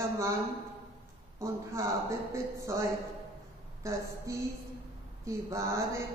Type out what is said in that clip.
Ermahnt und habe bezeugt, dass dies die wahre.